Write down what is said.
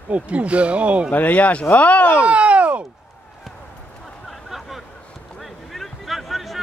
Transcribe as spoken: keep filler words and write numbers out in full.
Oh putain, oh. Balayage. Oh, oh.